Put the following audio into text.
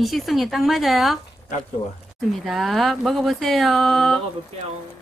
식성에 딱 맞아요? 딱 좋아. 좋습니다. 먹어보세요. 먹어볼게요.